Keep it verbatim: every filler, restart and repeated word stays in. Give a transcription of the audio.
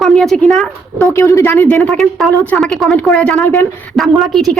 কম নিয়েছে কিনা। তো কেউ যদি জানি জেনে থাকেন তাহলে হচ্ছে আমাকে কমেন্ট করে জানাবেন দামগুলো কি ঠিক।